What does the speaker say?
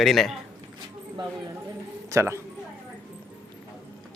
घरी नाही. चला.